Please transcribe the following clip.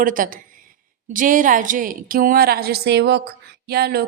जे राजे किंवा राजसेवक या.